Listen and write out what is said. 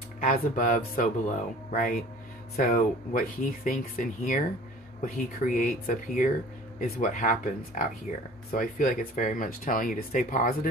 As above, so below, right? So what he thinks in here, what he creates up here, is what happens out here. So I feel like it's very much telling you to stay positive.